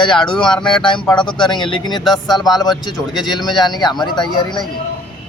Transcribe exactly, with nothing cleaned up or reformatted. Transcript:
झाड़ू भी मारने का टाइम पड़ा तो करेंगे, लेकिन ये दस साल बाल बच्चे छोड़ के जेल में जाने की हमारी तैयारी नहीं है।